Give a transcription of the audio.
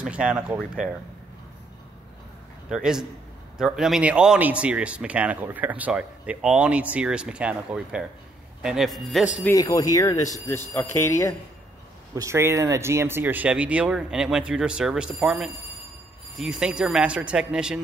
Mechanical repair. I mean, they all need serious mechanical repair. I'm sorry. They all need serious mechanical repair. And if this vehicle here, this Acadia, was traded in a GMC or Chevy dealer and it went through their service department, do you think their master technicians